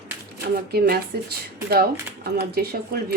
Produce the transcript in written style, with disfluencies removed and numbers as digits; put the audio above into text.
আমাকে মেসেজ দাও। আমার যে সকল।